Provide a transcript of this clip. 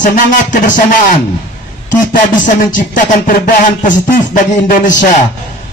Semangat kebersamaan, kita bisa menciptakan perubahan positif bagi Indonesia.